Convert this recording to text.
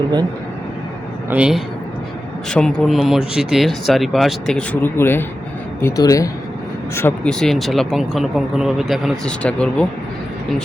করবেন। আমি সম্পূর্ণ মসজিদের চারিপাশ থেকে শুরু করে ভিতরে সব কিছু ইনশাল্লাহ পুঙ্খানুপুঙ্খানুভাবে দেখানোর চেষ্টা করব।